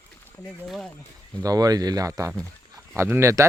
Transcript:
जवळ इलेले आता आम्ही. अजून नेताय.